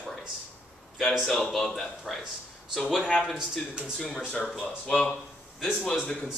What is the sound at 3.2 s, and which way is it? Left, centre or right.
Speech, centre.